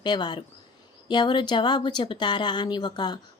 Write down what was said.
చెప్పేవారు. ఎవరు జవాబు చెబుతారా అని ఒక